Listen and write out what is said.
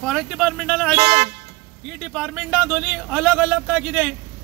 Forest डिपार्टमेंटान हाडलें. ही डिपार्टमेंटां दोनी अलग अलग काय कितें?